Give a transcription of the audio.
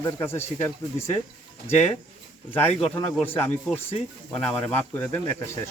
আমাদের কাছে স্বীকারোক্তি দিছে যে যাই ঘটনা ঘটছে আমি করছি, মানে আমার মাফ করে দেন, একটা শেষ।